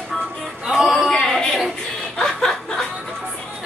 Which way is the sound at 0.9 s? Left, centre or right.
Centre.